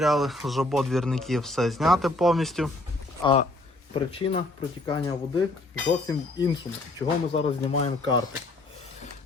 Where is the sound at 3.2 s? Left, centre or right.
Centre.